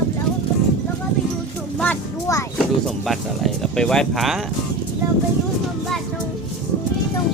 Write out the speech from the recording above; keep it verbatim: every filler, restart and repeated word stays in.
แล้วแล้วก็ไปดูสมบัติด้วย ดูสมบัติอะไร เราไปไหว้พระ เราไปดูสมบัติตรงนี้ตรง